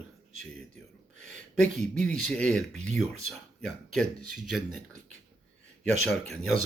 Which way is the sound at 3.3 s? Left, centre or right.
Centre.